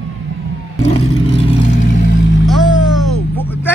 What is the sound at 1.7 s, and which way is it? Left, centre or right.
Vehicle, left.